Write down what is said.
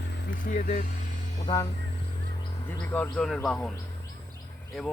কৃষি এদের প্রধান জীবিকা অর্জনের বাহন। এবং।